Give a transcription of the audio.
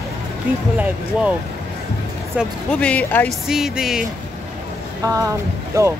People like, whoa. So, Booby, I see the, oh,